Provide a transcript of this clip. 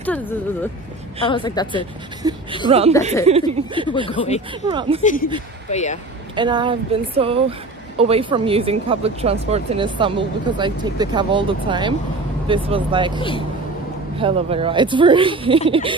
I was like, that's it. Run. That's it. We're going. Run. But yeah. And I've been so away from using public transport in Istanbul because I take the cab all the time. This was like hell of a ride for me.